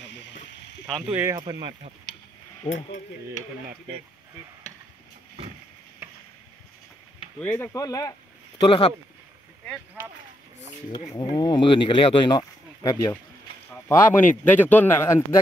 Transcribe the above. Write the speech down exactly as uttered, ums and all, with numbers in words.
ถามตัวเอครับเพิ่นมัดครับ โอ้ เอเพิ่นมัดเลยตัวเอจากต้นแล้ว ต้นแล้วครับ โอ้มือนี่ก็แล้วตัวนี้เนาะแป๊บเดียวป้ามือนี่ได้จากต้นน่ะอันได้